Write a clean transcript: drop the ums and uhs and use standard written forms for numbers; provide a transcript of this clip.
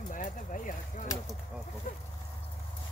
میں تے بھائی ہلکا۔